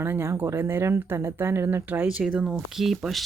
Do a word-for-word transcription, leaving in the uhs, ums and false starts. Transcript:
ഞാൻ കുറേ നേരം തന്നെത്താനിരുന്ന് ട്രൈ ചെയ്ത് നോക്കി, പക്ഷേ.